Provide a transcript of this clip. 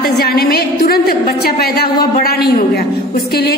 तक जाने में तुरंत बच्चा पैदा हुआ बड़ा नहीं हो गया, उसके लिए।